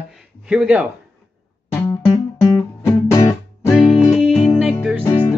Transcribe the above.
Here we go. Green Acres is the